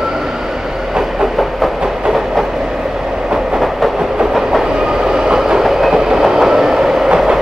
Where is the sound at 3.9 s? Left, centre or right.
Centre.